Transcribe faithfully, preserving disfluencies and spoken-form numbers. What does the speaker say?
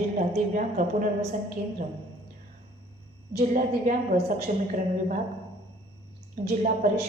जिल्हा दिव्यांग पुनर्वसन केंद्र, जिल्हा दिव्यांग सक्षमीकरण विभाग, जिल्हा परिषद.